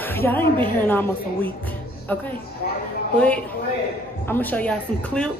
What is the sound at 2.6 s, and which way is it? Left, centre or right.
Speech, left.